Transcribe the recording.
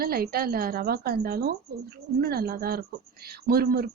லைட்டாக ரவா கலந்தாலும் இன்னும் நல்லா தான் இருக்கும். மொறுமொறுப்பு.